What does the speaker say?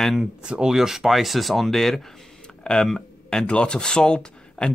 And all your spices on there, and lots of salt. And